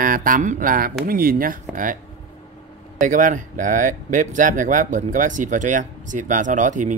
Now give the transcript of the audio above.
Tắm là 40.000 nhá. Đấy. Đây các bác này, đấy, bếp giáp nhà các bác bẩn các bác xịt vào cho em. Xịt vào sau đó thì mình.